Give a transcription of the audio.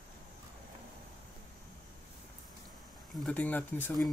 Pagdating natin sa